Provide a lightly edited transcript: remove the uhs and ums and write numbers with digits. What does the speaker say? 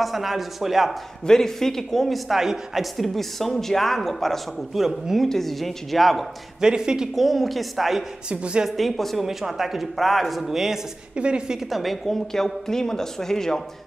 Faça análise foliar, verifique como está aí a distribuição de água para a sua cultura, muito exigente de água. Verifique como que está aí, se você tem possivelmente um ataque de pragas ou doenças, e verifique também como que é o clima da sua região.